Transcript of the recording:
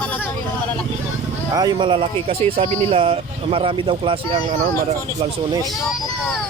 Talaga yung malalaki po. Ah, yung malalaki. Kasi sabi nila, marami daw klase ang ano, lansones. May choco po.